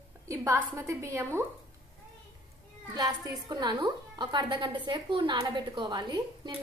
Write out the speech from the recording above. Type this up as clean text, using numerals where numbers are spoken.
ఈ బాస్మతి బియ్యము గ్లాస్ తీసుకున్నాను. ఒక అర్ధ గంట సేపు నానబెట్టుకోవాలి. నేను.